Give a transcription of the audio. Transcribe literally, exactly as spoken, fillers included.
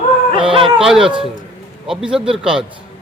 আহ, কাজ আছে, অফিসারদের কাজ।